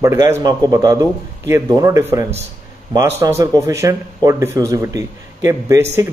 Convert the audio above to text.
but guys मैं आपको बता दूं कि ये दोनों difference, mass transfer coefficient और डिफ्यूजिविटी के बेसिक